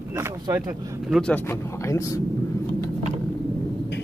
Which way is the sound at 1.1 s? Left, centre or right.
Centre.